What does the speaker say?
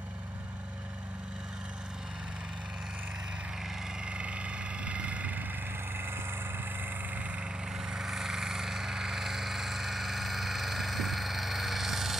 (no speech)